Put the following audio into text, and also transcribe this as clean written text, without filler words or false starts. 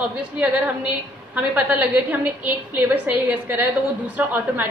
Obviously अगर हमें पता लग गया कि हमने एक फ्लेवर सही गेस करा है तो वो दूसरा ऑटोमेटिक।